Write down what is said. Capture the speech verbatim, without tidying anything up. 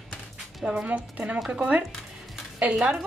La vamos, tenemos que coger el largo.